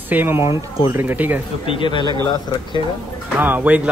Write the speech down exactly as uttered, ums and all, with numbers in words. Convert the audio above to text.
Same amount cold drink है, ठीक है। जो पी के पहले गिलास रखेगा। हाँ वही।